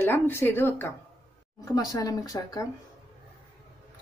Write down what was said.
എല്ലാം മിക്സ് ചെയ്ത് വെക്കാം. നമുക്ക് മസാല മിക്സ് ആക്കാം.